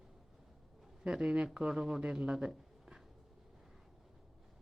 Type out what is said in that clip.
ചെറിയ നെക്കോട് കൂടിയുള്ളത്.